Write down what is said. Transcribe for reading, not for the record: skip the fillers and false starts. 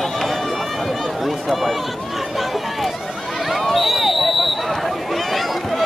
Großer Ball.